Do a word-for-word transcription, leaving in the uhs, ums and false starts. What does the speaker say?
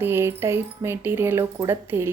ఏ type material కూడా తెలియదు.